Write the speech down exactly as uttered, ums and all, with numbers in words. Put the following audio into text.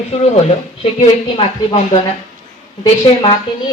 শুরু হলো, সেটিও একটি মাতৃবন্দনা। দেশের মাকে নিয়ে।